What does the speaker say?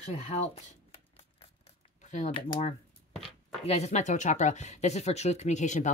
Actually helped. Put in a little bit more. You guys, this is my throat chakra. This is for truth, communication,